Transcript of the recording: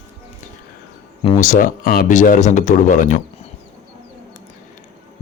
മൂസ ആഭിചാര സംഘത്തോട് പറഞ്ഞു.